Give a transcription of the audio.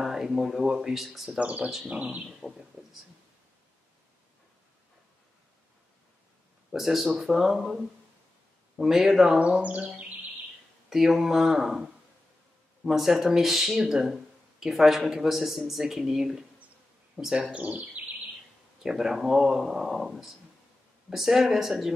E molhou a pista que você estava patinando, qualquer coisa assim. Você surfando, no meio da onda, tem uma certa mexida que faz com que você se desequilibre, um certo quebra-mola, algo assim. Observe essa